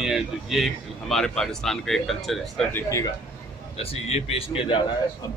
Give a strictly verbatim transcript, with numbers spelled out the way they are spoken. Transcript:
है। तो ये हमारे पाकिस्तान का एक कल्चर इस तरह देखिएगा, जैसे ये पेश किया जा रहा है। अब।